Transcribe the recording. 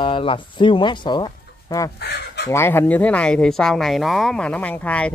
Là siêu mát sữa ha. Ngoại hình như thế này thì sau này nó mà nó mang thai.